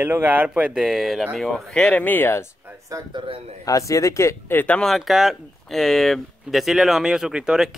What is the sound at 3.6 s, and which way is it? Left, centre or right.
Speech, left.